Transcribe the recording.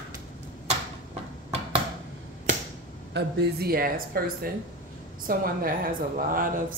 A busy ass person. Someone that has a lot of